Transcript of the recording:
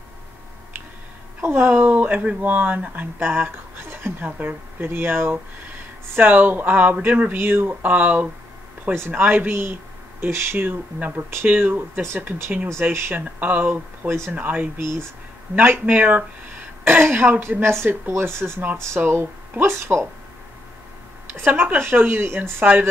Hello everyone, I'm back with another video. So we're doing a review of Poison Ivy issue number 2. This is a continuation of Poison Ivy's Nightmare, how domestic bliss is not so blissful. So I'm not going to show you the inside of